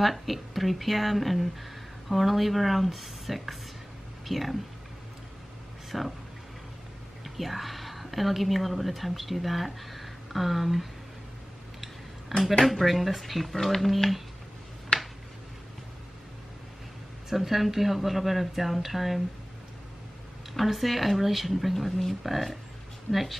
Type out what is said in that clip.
About 3 p.m. and I want to leave around 6 p.m. So yeah, it'll give me a little bit of time to do that. I'm gonna bring this paper with me. Sometimes we have a little bit of downtime. Honestly, I really shouldn't bring it with me, but night